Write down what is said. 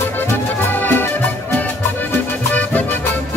(no speech)